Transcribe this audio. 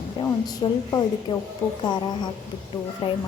ಒಂದು ಸ್ವಲ್ಪ ಇದಕ್ಕೆ ಉಪ್ಪು ಖಾರ ಹಾಕಿಬಿಟ್ಟು ಫ್ರೈ.